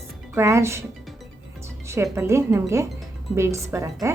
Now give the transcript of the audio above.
Square ಶೇಪಲ್ಲಿ ನಮಗೆ beads ಬರುತ್ತೆ.